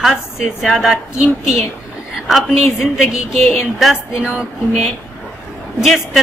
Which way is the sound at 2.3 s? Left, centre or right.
Centre.